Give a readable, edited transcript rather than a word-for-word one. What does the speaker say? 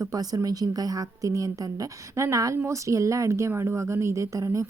ಸ್ವಲ್ಪ ಹಸಿರು ಮೆಣಸಿನ್ಕಾಯಿ ಹಾಕ್ತೀನಿ ಅಂತಂದರೆ ನಾನು ಆಲ್ಮೋಸ್ಟ್ ಎಲ್ಲ ಅಡುಗೆ ಮಾಡುವಾಗಲೂ ಇದೇ ಥರನೇ.